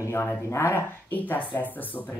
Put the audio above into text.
Miliona dinara i ta sredstva su